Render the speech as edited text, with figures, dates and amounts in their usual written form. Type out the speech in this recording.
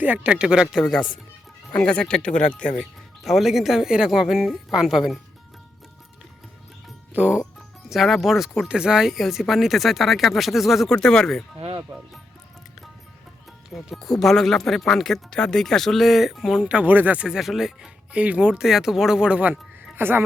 একটা একটা করে রাখতে হবে গাছ, পান গাছ একটা একটা করে রাখতে হবে, তাহলে কিন্তু এরকম আপনি পান পাবেন। তো যারা বরজ করতে চায়, এলসি পান নিতে চায়, তারা কি আপনার সাথে যোগাযোগ করতে পারবে? হ্যাঁ, পারবে। তো খুব ভালো লাগলো আপনার এই পান ক্ষেতটা দেখে, আসলে মনটা ভরে যাচ্ছে যে আসলে এই মুহূর্তে এত বড় বড় পান। আচ্ছা।